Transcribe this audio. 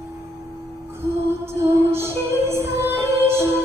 今年最初。